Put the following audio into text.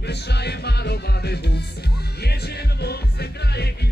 Лишає malowany wóz. Jedzie lwą kraje.